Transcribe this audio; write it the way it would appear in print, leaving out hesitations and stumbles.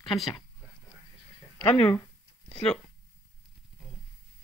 Kom så. Kom nu. Slå.